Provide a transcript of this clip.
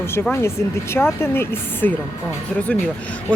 Вживання з індичатини із сиром. О, зрозуміло.